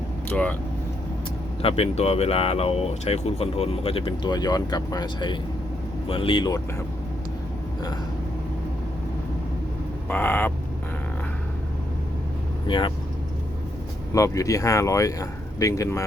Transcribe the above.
ตัว ถ้าเป็นตัวเวลาเราใช้ cruise control มันก็จะเป็นตัวย้อนกลับมาใช้เหมือน reload นะครับ ปั๊บ เนี่ยครับ รอบอยู่ที่500อ่ะ เด้งขึ้นมา